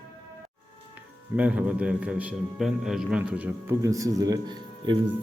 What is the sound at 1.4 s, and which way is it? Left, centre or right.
A man's voice, centre.